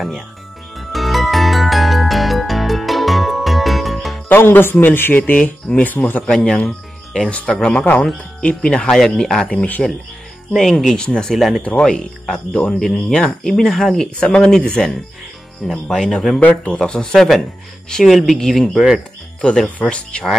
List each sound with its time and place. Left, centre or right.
0.7 s music: centre
4.3 s speech: left
6.2 s speech: left
8.6 s speech: centre
10.5 s speech: centre
11.0 s speech: centre
12.7 s speech: centre
14.2 s speech: left
15.6 s speech: centre
16.3 s speech: left
16.8 s speech: centre
19.8 s speech: left